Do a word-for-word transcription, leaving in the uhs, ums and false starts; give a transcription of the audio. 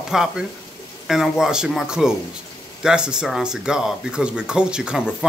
Popping, and I'm washing my clothes. That's a sign to God, because with culture come refinement.